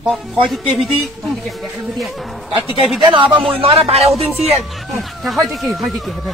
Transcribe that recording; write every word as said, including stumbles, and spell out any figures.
হয় tikke pidi. Tikke pidi no aba mui nore bare udin siyen. Ta হয় দিকে হয় দিকে।